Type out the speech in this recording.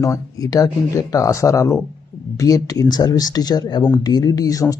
নয়, এটা কিন্তু একটা আশার আলো। B Ed in service teacher এবং ডিএলইডি এই সমস্ত।